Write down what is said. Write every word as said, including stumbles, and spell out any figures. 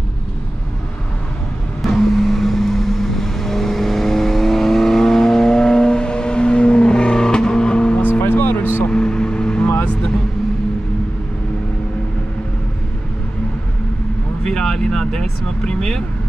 Nossa, faz barulho só. Mazda. Vamos virar ali na décima primeira.